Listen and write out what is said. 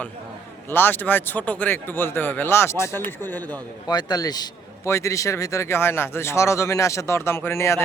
Last ভাই ছোট করে একটু বলতে হবে লাস্ট। 45 করে হলে দেওয়া যাবে। 45, 35-এর ভিতরে কি হয় না? যদি সরজমিনে আসে দরদাম করে নিয়ে।